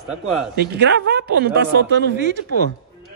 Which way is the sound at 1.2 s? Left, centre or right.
Right.